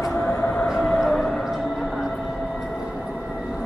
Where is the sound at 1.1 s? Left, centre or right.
Centre.